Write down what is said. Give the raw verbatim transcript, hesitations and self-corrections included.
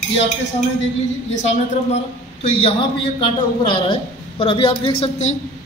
ये आपके सामने देख लीजिए, ये सामने तरफ मारा तो यहाँ पे ये कांटा ऊपर आ रहा है। और अभी आप देख सकते हैं।